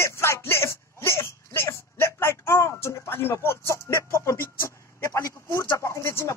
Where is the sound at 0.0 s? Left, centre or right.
Left.